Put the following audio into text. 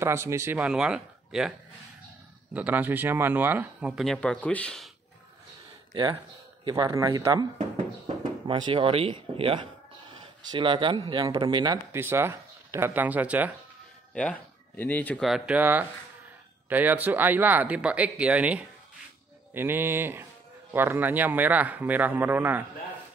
Transmisi manual ya. Untuk transmisinya manual, mobilnya bagus ya, warna hitam, masih ori ya. Silakan yang berminat bisa datang saja ya. Ini juga ada Daihatsu Ayla tipe X ya ini. Ini warnanya merah, merah merona.